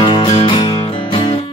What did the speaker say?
(no speech)